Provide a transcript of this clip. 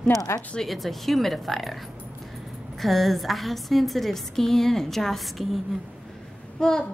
No, actually it's a humidifier, because I have sensitive skin and dry skin. Blah,